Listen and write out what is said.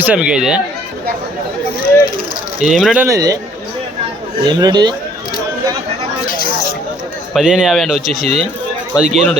మీకు ఇది ఏం రేట్ అనేది? ఏం రేట్ ఇది? 1550 అంటే వచ్చేసి ఇది 10 కేజీలు ఉంటుంది.